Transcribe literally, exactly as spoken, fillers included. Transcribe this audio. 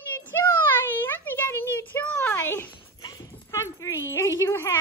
New toy! Humphrey got a new toy! Humphrey, are you happy?